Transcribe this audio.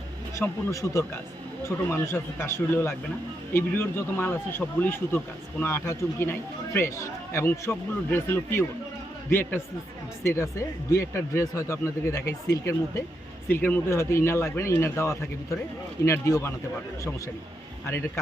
সম্পূর্ণ সুতোর কাজ, ছোট মানুষ আছে তার শরীরেও লাগবে না। এই ভিডিওর যত মাল আছে সবগুলোই সুতোর কাজ, কোনো আঠা চুমকি নাই, ফ্রেশ, এবং সবগুলো ড্রেস হলো পিওর। দুই একটা সেট আছে, দুই একটা ড্রেস হয়তো আপনাদেরকে দেখাই সিল্কের মধ্যে। সিল্কের মধ্যে হয়তো ইনার লাগবে না, ইনার দেওয়া থাকে ভিতরে, ইনার দিয়েও বানাতে পারবেন, সমস্যা নেই। আর এটা।